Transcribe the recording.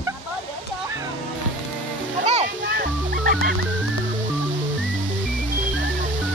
Ok.